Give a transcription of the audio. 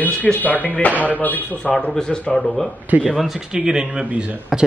इसकी starting range हमारे पास 160 रुपए से स्टार्ट होगा। ठीक है। ये 160 की रेंज में पीस है। अच्छा।